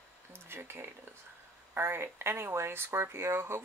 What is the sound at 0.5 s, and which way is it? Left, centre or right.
Speech, right.